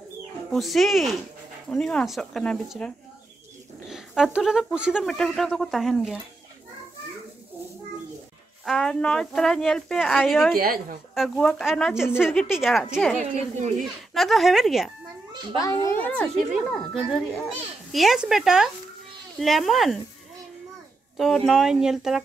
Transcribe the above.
ᱯᱩᱥᱤ, ᱩᱱᱤ ᱦᱚᱸ ᱟᱥᱚᱜ ᱠᱟᱱᱟ ᱵᱮᱪᱟᱨᱟ᱾ ᱟᱹᱛᱩ ᱨᱮᱫᱚ ᱯᱩᱥᱤ ᱫᱚ ᱢᱤᱫᱴᱟᱝ ᱢᱤᱫᱴᱟᱝ ᱫᱚᱠᱚ ᱛᱟᱦᱮᱱ ᱜᱮᱭᱟ᱾ ᱟᱨ ᱱᱚᱜᱼᱚᱭ ᱛᱚᱨᱟ ᱧᱮᱞ ᱯᱮ, ᱟᱭᱳᱭ ᱟᱹᱜᱩ ᱟᱠᱟᱫᱼᱟ᱾ ᱱᱚᱣᱟ ᱪᱮᱫ ᱥᱤᱨᱜᱤᱴᱤᱡ ᱟᱲᱟᱜ ᱪᱮ? ᱱᱚᱣᱟ ᱫᱚ ᱦᱮᱣᱮᱨ ᱜᱮᱭᱟ? ᱵᱟᱝ ᱦᱮᱣᱮᱨᱟ, ᱥᱤᱵᱤᱞᱟ, ᱜᱟᱹᱫᱷᱟᱹᱨᱤ ᱟᱲᱟᱜ᱾ ᱭᱮᱥ ᱵᱮᱴᱟ, ᱞᱮᱢᱚᱱ᱾ ᱛᱚ ᱱᱚᱜᱼᱚᱭ ᱧᱮᱞ ᱛᱚᱨᱟ᱾